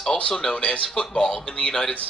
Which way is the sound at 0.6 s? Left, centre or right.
Left.